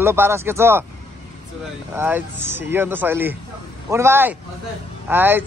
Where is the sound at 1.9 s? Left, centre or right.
Centre.